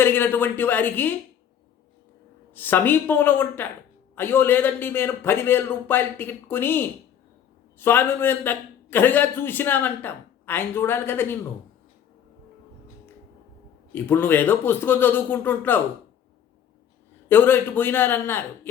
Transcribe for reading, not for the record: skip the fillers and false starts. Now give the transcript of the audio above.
కలిగినటువంటి వారికి సమీపంలో ఉంటాడు. అయ్యో లేదండి, నేను 10,000 రూపాయలు టికెట్ కొని స్వామి మేము దగ్గరగా చూసినామంటాం. ఆయన చూడాలి కదా నిన్ను. ఇప్పుడు నువ్వేదో పుస్తకం చదువుకుంటుంటావు, ఎవరో ఇటు పోయినారన్నారు.